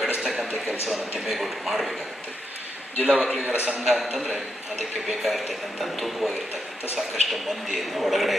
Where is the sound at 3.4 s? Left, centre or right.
Right.